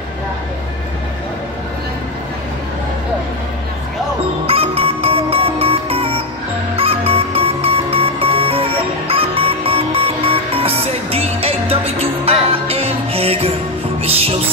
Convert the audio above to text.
I said Dawin, hey girl, it's your.